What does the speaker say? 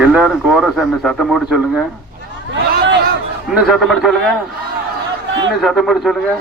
எல்லாரும் கோரஸ் என்ன சத்தம் போட்டு சொல்லுங்க. இன்னும் சத்தம் போட்டு சொல்லுங்க. இன்னும் சத்தம் போட்டு சொல்லுங்க.